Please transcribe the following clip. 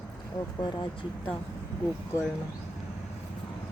Aparajita Gokarna.